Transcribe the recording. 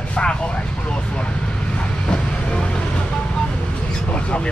200块来，不啰嗦啦。